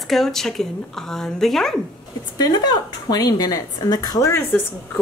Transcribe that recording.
Let's go check in on the yarn. It's been about 20 minutes and the color is this